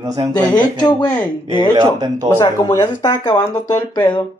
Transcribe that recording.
No se dan cuenta. De hecho, güey, de hecho. O sea, como ya se estaba acabando todo el pedo.